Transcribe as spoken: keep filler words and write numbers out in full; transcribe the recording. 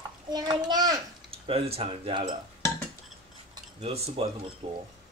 奶奶。不要去抢人家的，你都吃不完那么多。